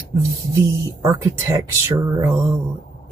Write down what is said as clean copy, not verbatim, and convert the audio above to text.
The architectural